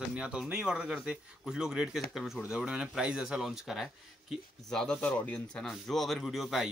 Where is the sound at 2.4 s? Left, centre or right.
Centre.